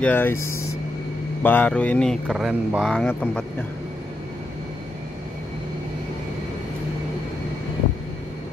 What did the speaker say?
Guys, baru ini keren banget tempatnya.